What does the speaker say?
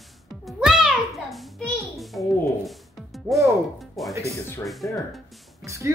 Where's the bee? Oh. Whoa. Well, I think it's right there. Excuse